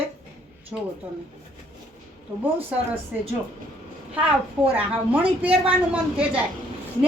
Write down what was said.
જુઓ તમે તો બહુ સરસ છે. જો, હાવ ફોરા, હાવ મણી પહેરવાનું મન થઈ જાય. ને.